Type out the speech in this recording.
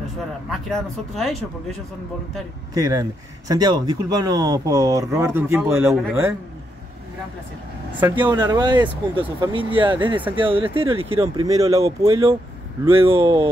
Ayudar más que nada nosotros a ellos, porque ellos son voluntarios. Qué grande. Santiago, discúlpanos por robarte un tiempo de laburo, ¿eh? Un gran placer. Santiago Narváez junto a su familia desde Santiago del Estero eligieron primero Lago Puelo, luego